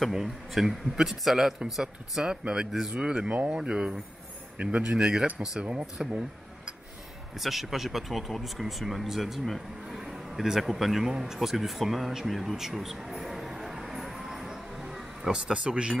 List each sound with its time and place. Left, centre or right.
0.1 s speech: centre
2.2 s speech: centre
4.8 s speech: centre
7.3 s speech: centre
11.3 s a sound: centre; by 16.0 s right